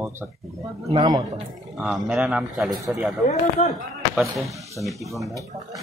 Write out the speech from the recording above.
हो सकती है। नाम आपका? हाँ, मेरा नाम चालेश्वर यादव, पद समिति प्रबंधक।